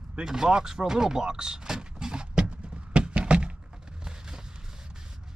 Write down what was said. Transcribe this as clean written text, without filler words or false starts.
Big box for a little box.